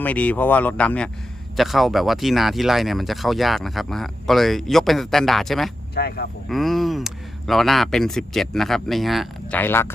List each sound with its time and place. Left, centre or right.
0.0 s speech: centre
5.9 s speech: left
6.5 s speech: centre